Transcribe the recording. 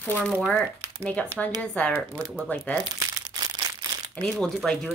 Four more makeup sponges that look like this. And these will do